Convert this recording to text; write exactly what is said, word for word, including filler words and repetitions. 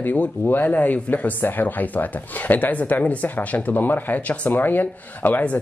بيقول ولا يفلح الساحر حيث أتى. انت عايزه تعملي سحر عشان تدمري حياة شخص معين، أو عايزه.